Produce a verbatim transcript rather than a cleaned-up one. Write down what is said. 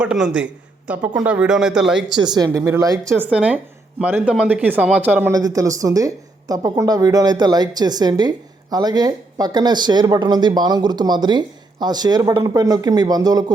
Button ఉంది. తప్పకుండా వీడియోని అయితే లైక్ చేసేయండి. మీరు లైక్ చేస్తేనే మరింత మందికి సమాచారం అనేది తెలుస్తుంది. తప్పకుండా వీడియోని అయితే లైక్ చేసేయండి. అలాగే పక్కనే షేర్ బటన్ ఉంది, బాణం గుర్తు మాదిరి. ఆ షేర్ బటన్ పై నొక్కి మీ బంధువులకు.